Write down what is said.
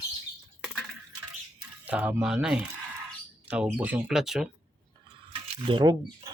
Tama na eh. Naubos yung clutch oh. Durog.